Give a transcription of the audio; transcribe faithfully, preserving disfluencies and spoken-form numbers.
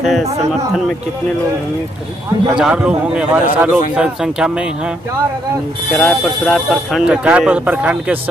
समर्थन में कितने लोग होंगे? हजार लोग होंगे हमारे साथ, लोग संख्या में हैं। किराए परसराय प्रखंड किराए प्रखंड के।